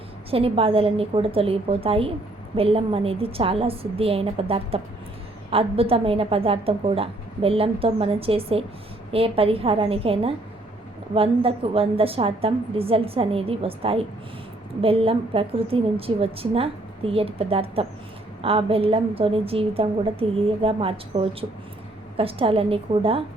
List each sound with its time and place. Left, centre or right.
0.3 s a woman's voice: right